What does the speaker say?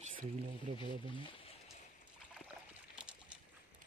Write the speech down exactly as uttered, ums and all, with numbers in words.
सही लग रहा बड़ा बना।